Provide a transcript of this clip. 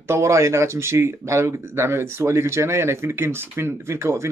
الدورة يعني غتمشي بحال زعما السؤال اللي قلت أنا، يعني فين كاين فين.